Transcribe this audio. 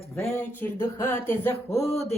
Вечір до хати заходить.